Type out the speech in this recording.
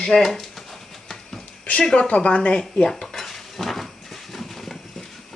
Przygotowane jabłka.